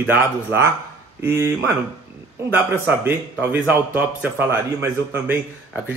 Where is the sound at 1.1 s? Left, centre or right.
Centre.